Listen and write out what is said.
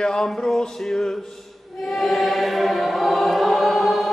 Ambrosius.